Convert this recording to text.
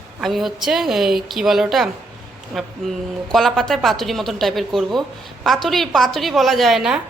আমি হচ্ছে এই কী বলো ওটা, কলা পাতায় পাতুরি মতন টাইপের করব। পাতুরি পাতুরি বলা যায় না।